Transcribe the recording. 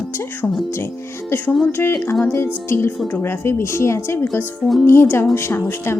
হচ্ছে সমুদ্রে। তো সমুদ্রের আমাদের স্টিল ফটোগ্রাফি বেশি আছে, because phone নিয়ে যাওয়ার সাহসটা।